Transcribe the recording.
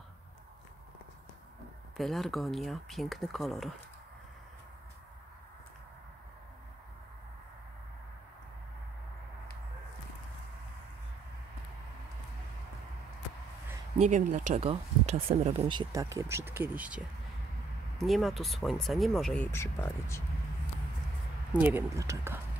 Pelargonia, piękny kolor. Nie wiem dlaczego czasem robią się takie brzydkie liście. Nie ma tu słońca, nie może jej przypalić. Nie wiem dlaczego.